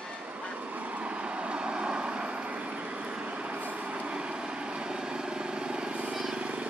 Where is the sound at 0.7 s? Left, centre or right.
Right.